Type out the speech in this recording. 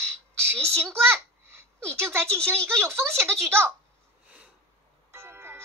执行官，你正在进行一个有风险的举动。